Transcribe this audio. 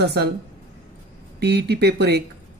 असाल TET paper 1.